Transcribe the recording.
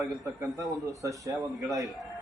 ಆಗಿರ್ತಕ್ಕಂಥ ಒಂದು ಸಸ್ಯ, ಒಂದು ಗಿಡ ಇದು.